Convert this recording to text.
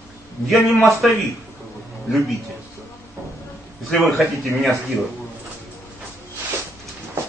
Я не мостовик, любитель. Если вы хотите меня сделать.